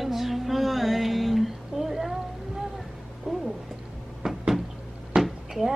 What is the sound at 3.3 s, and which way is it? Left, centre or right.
Cat, centre.